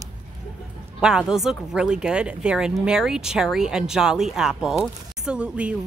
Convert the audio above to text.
Wow, those look really good. They're in Merry Cherry and Jolly Apple. Absolutely